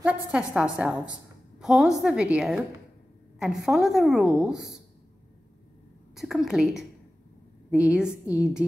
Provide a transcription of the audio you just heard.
Let's test ourselves. Pause the video and follow the rules to complete these ED.